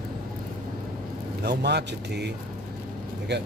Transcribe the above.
No matcha tea. They got